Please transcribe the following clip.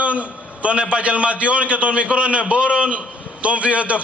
Των επαγγελματιών και των μικρών εμπόρων, των βιοτεχνών.